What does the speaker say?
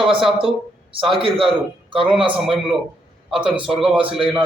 వశాత్తు సాకీర్ గారు కరోనా సమయంలో అతను స్వర్గవాసులైన.